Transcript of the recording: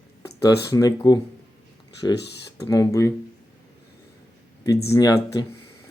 Пташнику. Щось спробую підзняти.